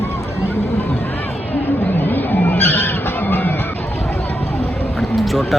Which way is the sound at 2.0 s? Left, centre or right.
Left.